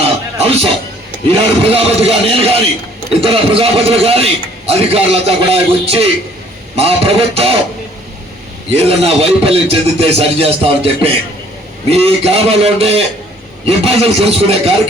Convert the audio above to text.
అంశం. ఈనాడు ప్రజాపతిగా నేను కానీ ఇతర ప్రజాపతులు కానీ అధికారులంతా కూడా వచ్చి మా ప్రభుత్వం ఏదన్నా వైఫల్యం చెందితే సరి చేస్తామని చెప్పి మీ గ్రామంలో ఉండే ఇబ్బందులు తెలుసుకునే కార్యక్రమం.